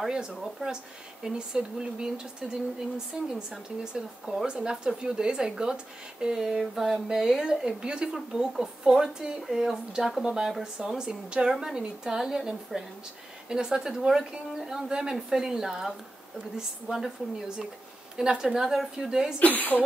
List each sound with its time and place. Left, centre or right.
0.1 s speech: centre
11.5 s speech: centre
16.9 s speech: centre
19.4 s speech: left